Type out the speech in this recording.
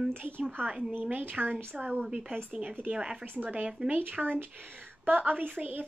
I'm taking part in the May challenge, so I will be posting a video every single day of the May challenge. But obviously if